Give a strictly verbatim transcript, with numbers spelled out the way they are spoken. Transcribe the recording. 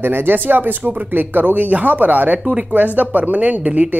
देना है। जैसे आप इसके ऊपर क्लिक करोगे यहाँ पर आ रहा है to request the permanent delete।